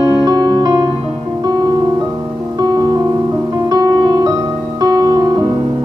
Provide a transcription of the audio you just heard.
(no speech)